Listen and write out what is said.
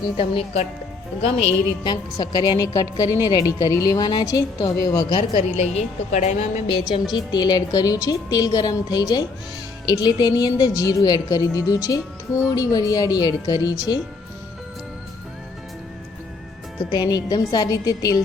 તમને કટ ગમે એ રીતના સક્કરિયાને કટ કરીને રેડી કરી લેવાના છે. તો હવે વઘાર કરી લઈએ. તો કડાઈમાં મેં 2 ચમચી તેલ એડ કર્યું છે. તેલ ગરમ થઈ જાય એટલે તેની અંદર જીરું એડ કરી દીધું છે, થોડી વરિયાળી એડ કરી છે. તો તેને એકદમ સારી રીતે તેલ